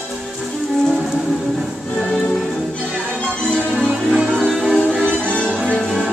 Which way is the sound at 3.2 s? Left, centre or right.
Left.